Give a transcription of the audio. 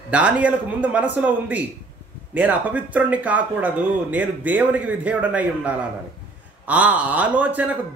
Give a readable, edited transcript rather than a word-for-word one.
దానియేలుకు ముందు మనసులో ఉంది, నేను అపవిత్రుణ్ణి కాకూడదు, నేను దేవునికి విధేయుడనై ఉండాలని. ఆ ఆలోచనకు.